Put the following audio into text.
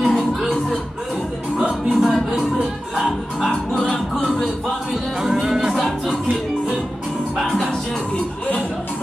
Me crazy, come be my baby. Àkúrà kúrè fọ́ mi lẹ́nu ní Mr. 2K. Bàkà ṣèké.